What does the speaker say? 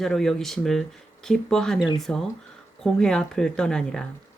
자로 여기심을 기뻐하면서 공회 앞을 떠나니라.